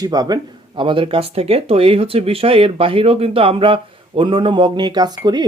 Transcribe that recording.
পাবেন আমাদের কাছ থেকে। তো এই হচ্ছে বিষয়। এর বাহিরেও কিন্তু আমরা অন্য অন্য মগ নিয়ে কাজ করি।